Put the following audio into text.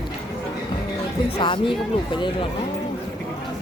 คุณสามีกับลูกไปเลยเหรอเนาะ